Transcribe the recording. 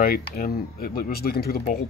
Right, and it was leaking through the bolt.